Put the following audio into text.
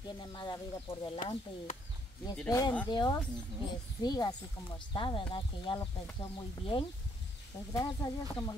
Tiene más la vida por delante y espero en Dios que siga así como está, ¿verdad? Que ya lo pensó muy bien. Pues gracias a Dios, como